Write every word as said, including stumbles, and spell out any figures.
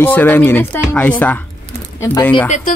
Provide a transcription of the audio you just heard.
Ahí se ve, miren. Está ahí, ahí está. En Venga.